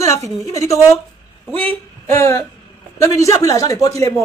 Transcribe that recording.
A fini. Il me dit que oh, oui, le menuisier a pris l'argent des portes, il est mort.